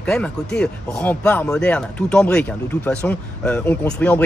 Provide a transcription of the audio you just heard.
Quand même un côté rempart moderne, tout en briques, hein. De toute façon, on construit en briques.